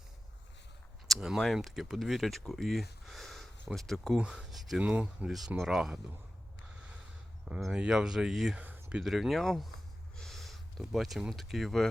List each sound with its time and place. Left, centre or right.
1.0 s a sound: centre
1.5 s speech: centre
4.8 s speech: centre
5.6 s speech: centre
7.6 s speech: centre
8.5 s a sound: centre
9.0 s speech: centre
10.2 s a sound: centre
11.2 s speech: centre